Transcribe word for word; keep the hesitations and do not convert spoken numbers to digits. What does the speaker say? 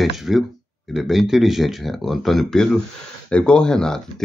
Viu? Ele é bem inteligente. O Antônio Pedro é igual o Renato.